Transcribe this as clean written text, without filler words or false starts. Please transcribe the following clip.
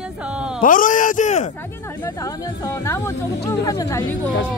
바로 해야지. 자기는 할 말 다 하면서 남은 조금 뻥 하면 날리고.